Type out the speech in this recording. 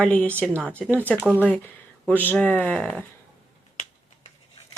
Калію 17. Ну, це коли вже.